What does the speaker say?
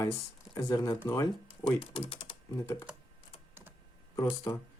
Ethernet 0. Ой, ой, не так. Просто.